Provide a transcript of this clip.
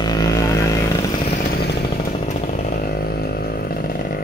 Puntahan natin.